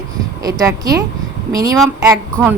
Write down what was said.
এটাকে মিনিমাম 1 ঘন্টা।